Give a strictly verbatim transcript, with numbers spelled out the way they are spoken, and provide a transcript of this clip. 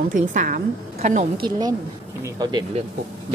ถึงสาม ขนมกินเล่น ที่นี่เขาเด่นเรื่องพวก